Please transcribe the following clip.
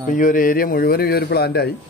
ഈ ഒരു ഏരിയ മുഴുവനും ഈ ഒരു പ്ലാന്റായി.